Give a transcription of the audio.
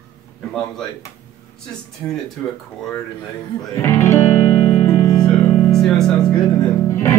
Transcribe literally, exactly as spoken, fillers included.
And Mom was like, just tune it to a chord and let him play. So, see how it sounds good, and then.